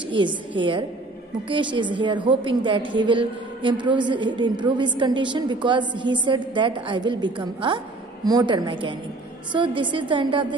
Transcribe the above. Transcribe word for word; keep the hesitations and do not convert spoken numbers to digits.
Is here. Mukesh is here hoping that he will improve, improve his condition because he said that I will become a motor mechanic. So this is the end of the.